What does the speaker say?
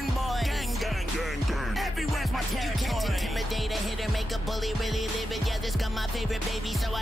Boys. Gang, gang, gang, gang. Everywhere's my territory. You can't intimidate a hitter, make a bully really live it. Yeah, this got my favorite baby, so I.